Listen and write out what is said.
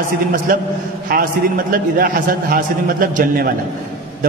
हासिदिन मतलब इज़ा हसद, हासिदिन मतलब जलने वाला।